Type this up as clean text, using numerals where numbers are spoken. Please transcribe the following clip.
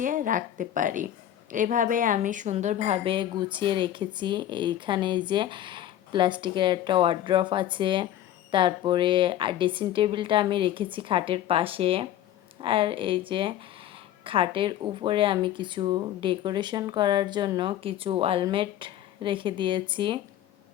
রাখতে পারি। এভাবে আমি সুন্দরভাবে গুছিয়ে রেখেছি। এইখানে যে প্লাস্টিকের একটা ওয়ার্ড্রপ আছে, তারপরে আর ড্রেসিং টেবিলটা আমি রেখেছি খাটের পাশে। আর এই যে খাটের উপরে আমি কিছু ডেকোরেশন করার জন্য কিছু ওয়ালমেট রেখে দিয়েছি।